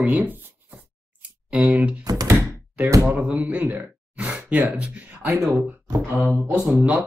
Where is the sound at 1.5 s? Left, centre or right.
Right.